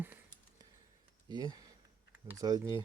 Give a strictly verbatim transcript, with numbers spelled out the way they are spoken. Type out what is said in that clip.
І задні.